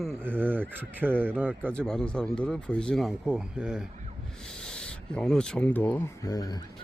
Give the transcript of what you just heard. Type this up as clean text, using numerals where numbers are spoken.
예, 그렇게나까지 많은 사람들은 보이지는 않고, 예, 어느 정도, 예,